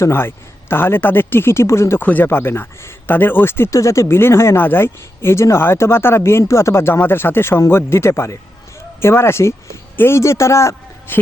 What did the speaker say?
হয় তাহলে তাদের টিকিটই পর্যন্ত খুঁজে পাবে না। তাদের অস্তিত্ব যাতে বিলীন হয়ে না যায় এই জন্য হয়তোবা তারা বিএনপি অথবা জামাতের সাথে সঙ্গ দিতে পারে। এবার আসি, এই যে তারা।